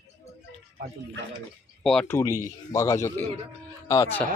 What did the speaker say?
পাটুলি বাঘাযতীন। আচ্ছা।